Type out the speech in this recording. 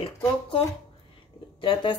El coco, tratas.